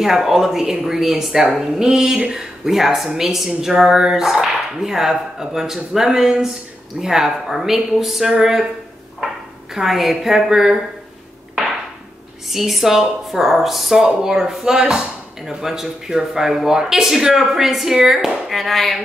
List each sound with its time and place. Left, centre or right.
0.0 s speech: centre
9.8 s speech: centre
12.4 s speech: centre
18.5 s speech: centre